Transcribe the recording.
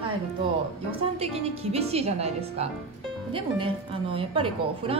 えると予算的に厳しいじゃないですか。でもね、やっぱりこうフラ